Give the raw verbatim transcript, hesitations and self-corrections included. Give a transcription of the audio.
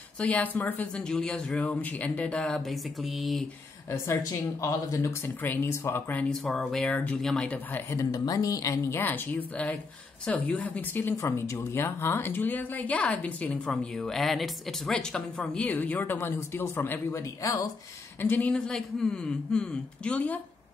So yeah, Smurf is in Julia's room. She ended up basically uh, searching all of the nooks and crannies for uh, crannies for where Julia might have hidden the money. And yeah, she's like, so you have been stealing from me, Julia, huh? And Julia's like, yeah, I've been stealing from you. And it's, it's rich coming from you. You're the one who steals from everybody else. And Janine is like, hmm, hmm, Julia?